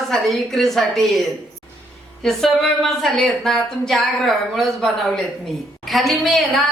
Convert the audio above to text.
मसाले विक्रीसाठी आहेत. हे सर्व मसाले आहेत ना, तुमच्या आग्रहामुळेच बनवलेत मी. खाली मी आहे ना.